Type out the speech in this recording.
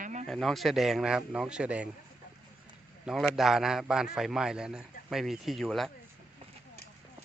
น้องเสื้อแดงนะครับ น้องเสื้อแดง น้องรัตดานะฮะบ้านไฟไหม้แล้วนะ ไม่มีที่อยู่แล้ว